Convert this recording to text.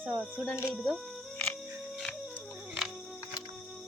So చూడండి, ఇదిగో.